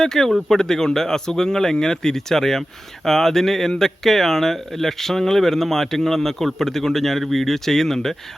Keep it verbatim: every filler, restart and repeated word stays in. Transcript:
ഇതൊക്കെ ഉൾപ്പെടുത്തിക്കൊണ്ട് അസുഖങ്ങൾ എങ്ങനെ തിരിച്ചറിയാം, ആ, അതിന് എന്തൊക്കെയാണ് ലക്ഷണങ്ങൾ വരുന്ന മാറ്റങ്ങളെന്നൊക്കെ ഉൾപ്പെടുത്തിക്കൊണ്ട് ഞാനൊരു വീഡിയോ ചെയ്യുന്നുണ്ട്.